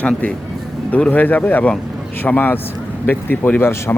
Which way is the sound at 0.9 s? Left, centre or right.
Left.